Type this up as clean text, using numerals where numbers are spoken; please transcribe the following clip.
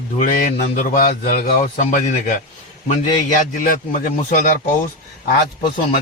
धुळे, नंदुरबार, जळगाव, संभाजीनगर म्हणजे या जिल्ह्यात म्हणजे मुसळधार पाऊस आजपासून.